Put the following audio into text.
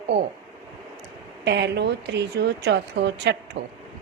ઓ. પહેલો, ત્રીજો, ચોથો, છઠ્ઠો.